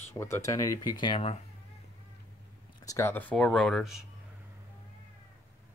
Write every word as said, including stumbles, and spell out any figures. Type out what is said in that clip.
With the ten eighty p camera. It's got the four rotors.